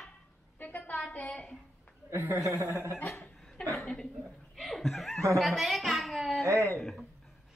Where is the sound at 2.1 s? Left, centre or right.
Right.